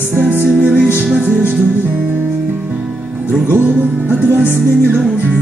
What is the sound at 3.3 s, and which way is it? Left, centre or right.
Music, right.